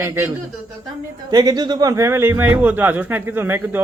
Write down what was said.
કર્યું. કીધું તું તો તમે તો તે કીધું તું, પણ ફેમિલીમાં એવું હતું, આ જોશના કીધું, મેં કીધું.